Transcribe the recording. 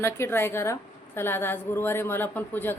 नक्की ट्राय करा. चला, आता आज गुरुवारी मला पण पूजा.